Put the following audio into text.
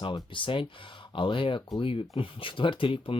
Пісень, але коли четвертий рік.